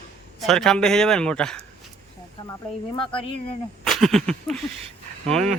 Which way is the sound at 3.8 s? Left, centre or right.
Centre.